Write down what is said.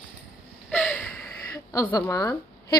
O zaman.